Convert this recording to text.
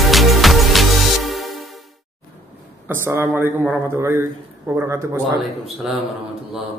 Assalamualaikum warahmatullahi wabarakatuh, Pak Ustadz. Waalaikumsalam warahmatullahi.